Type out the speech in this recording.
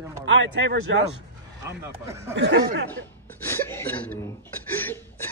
All right, Tay versus Josh. I'm not fighting.